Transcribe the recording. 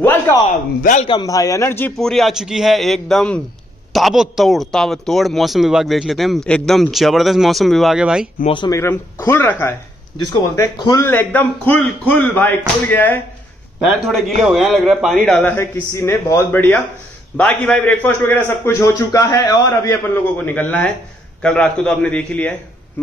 Welcome welcome भाई, energy पूरी आ चुकी है एकदम ताबड़तोड़ ताबड़तोड़। मौसम विभाग देख लेते हैं, एकदम जबरदस्त मौसम विभाग है भाई। मौसम एकदम खुल रखा है, जिसको बोलते हैं खुल, एकदम खुल खुल भाई, खुल गया है। पैर थोड़े गीले हो गए हैं, लग रहा है पानी डाला है किसी ने, बहुत बढ़िया। बाकी भाई ब्रेकफास्ट वगैरह सब कुछ हो चुका है और अभी अपन लोगों को निकलना है। कल रात को तो आपने देख ही लिया है।